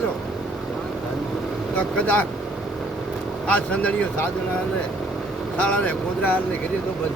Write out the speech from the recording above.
તો કદાચ આ સંદણીઓ સાધના અને શાળાને ગોદરા ને ઘરે તો.